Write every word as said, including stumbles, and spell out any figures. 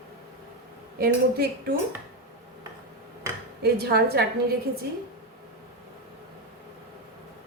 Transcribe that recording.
এর মধ্যে একটু এই ঝাল চাটনি রেখেছি।